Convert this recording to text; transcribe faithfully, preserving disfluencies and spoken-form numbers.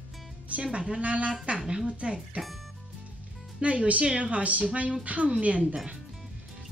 先把它拉拉大，然后再擀。那有些人哈喜欢用烫面的。